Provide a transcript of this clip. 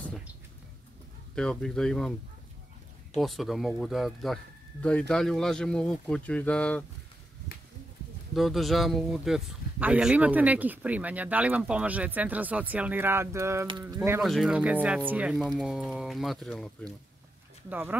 Hteo bih da imam posao, da mogu da i dalje ulažem u ovu kuću i da održavam ovu decu. A jel imate nekih primanja? Da li vam pomaže Centar za socijalni rad, nevladine organizacije? Imamo materijalno primanje. Dobro.